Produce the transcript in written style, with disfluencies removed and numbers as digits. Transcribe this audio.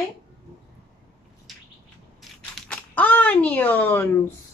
Onions.